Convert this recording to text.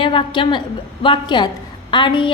वाक्यात आणि.